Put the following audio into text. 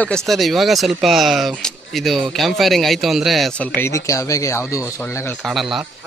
ಕಚ್ತದೆ ಇವಾಗ ಸ್ವಲ್ಪ. ಇದು ಕ್ಯಾಂಪ್ ಫೈರಿಂಗ್ ಆಯಿತು ಅಂದರೆ ಸ್ವಲ್ಪ ಇದಕ್ಕೆ ಅವೆಗೆ ಯಾವುದು ಸೊಳ್ಳೆಗಳು ಕಾಣಲ್ಲ.